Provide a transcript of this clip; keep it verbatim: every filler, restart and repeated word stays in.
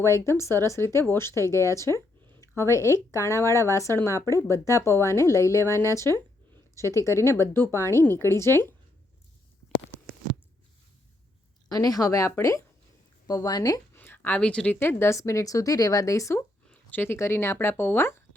પૌવા એકદમ સરસ રીતે વોશ થઈ ગયા છે. હવે એક કાણાવાળા વાસણમાં આપણે બધા પૌવાને લઈ લેવાના છે, જેથી કરીને બધું પાણી નીકળી જાય. અને હવે આપણે પૌવાને આવી જ રીતે દસ મિનિટ સુધી રહેવા દઈશું, જેથી કરીને આપણા પૌવા